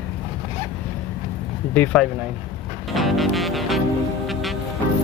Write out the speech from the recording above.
D59।